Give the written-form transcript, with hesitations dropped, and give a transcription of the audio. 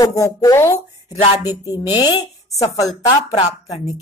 लोगों को राजनीति में सफलता प्राप्त करने।